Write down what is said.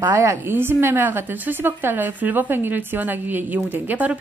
마약, 인신매매와 같은 수십억 달러의 불법 행위를 지원하기 위해 이용된 게 바로